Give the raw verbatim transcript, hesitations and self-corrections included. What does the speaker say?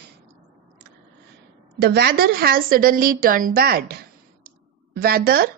The weather has suddenly turned bad. Weather.